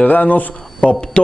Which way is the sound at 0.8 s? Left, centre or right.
Left.